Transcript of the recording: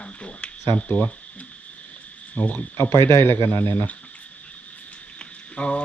ามตัว สามตัว เอาไปได้แล้วกันเนาะเนี่ยเนาะ อ๋อ